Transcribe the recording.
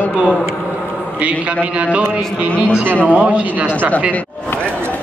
E i camminatori che iniziano oggi la staffetta.